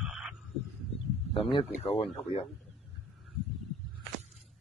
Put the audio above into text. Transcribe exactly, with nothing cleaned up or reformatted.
Там нет никого, нихуя.